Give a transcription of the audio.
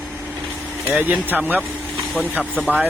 แอร์เย็นฉ่ำครับ คนขับสบาย